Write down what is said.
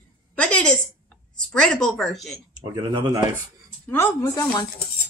But it is spreadable version. I'll get another knife. Oh, we got one.